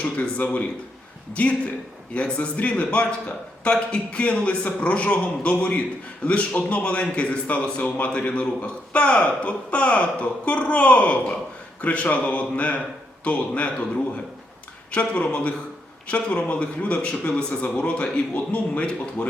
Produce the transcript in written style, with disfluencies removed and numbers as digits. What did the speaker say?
Чути з-за воріт. Діти, як заздріли батька, так і кинулися прожогом до воріт. Лиш одно маленьке зісталося у матері на руках. "Тато, тато, корова!" Кричало одне, то одне, то друге. Четверо малих люда вчепилося за ворота і в одну мить отворили.